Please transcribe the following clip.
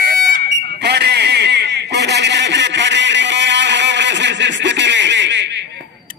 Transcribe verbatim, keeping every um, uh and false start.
Third red कुर्दा की तरफ से थर्ड रेड करो स्थिति में।